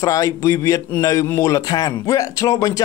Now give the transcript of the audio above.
ស្រាយវិវាទនៅមូលដ្ឋាន។ វគ្គឆ្លុះបញ្ចាំ